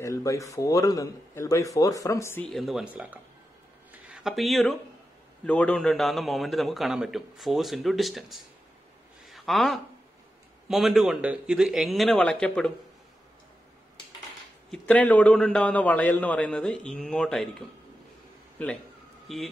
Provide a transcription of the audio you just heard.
L by 4-ൽ നിന്ന് L by 4 from C എന്ന് മനസ്സിലാക്കാം. അപ്പൊ ഈ ഒരു ലോഡ് കൊണ്ടുണ്ടാകുന്ന മൊമെന്റ് നമുക്ക് കാണാൻ പറ്റും, force into distance. ആ മൊമെന്റ് കൊണ്ട് ഇത് എങ്ങനെ വളയ്ക്കപ്പെടും? ഇത്രയും ലോഡ് കൊണ്ടുണ്ടാകുന്ന വളയൽ എന്ന് പറയുന്നത് ഇങ്ങോട്ടായിരിക്കും അല്ലേ? ഈ